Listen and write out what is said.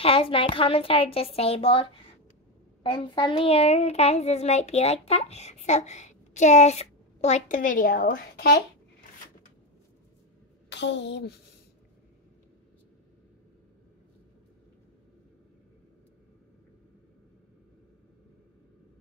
Because my comments are disabled, and some of your guys' might be like that. So just like the video, okay? Okay.